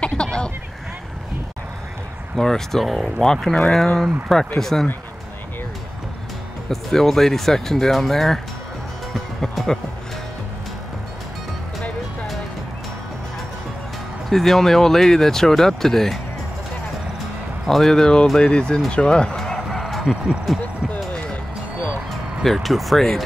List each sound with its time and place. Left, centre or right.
0.0 s a sound: left
2.3 s speech: centre
6.7 s speech: centre
14.3 s speech: centre
17.6 s speech: centre
19.3 s a sound: centre
19.7 s bow-wow: centre
20.0 s speech: centre
22.4 s speech: centre